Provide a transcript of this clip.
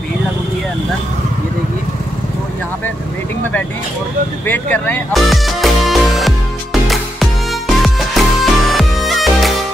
भीड़ लगी हुई है अंदर, ये देखिए। तो यहाँ पे वेटिंग में बैठे हैं और वेट कर रहे हैं। अब।